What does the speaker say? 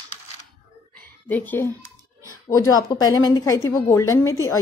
देखिए वो जो आपको पहले मैंने दिखाई थी वो गोल्डन में थी और।